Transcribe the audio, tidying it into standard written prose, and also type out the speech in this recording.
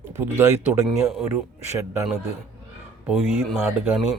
പുതുതായി തുടങ്ങിയ ഒരു ഷെഡാണിത്. അപ്പോൾ ഈ നാടുകാണി